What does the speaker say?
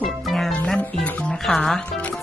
วยงามนั่นเองนะคะ